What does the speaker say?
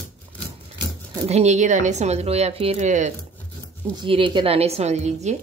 धनिया के दाने समझ लो या फिर जीरे के दाने समझ लीजिए।